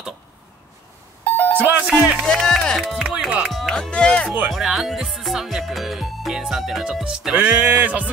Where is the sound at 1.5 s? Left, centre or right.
Right.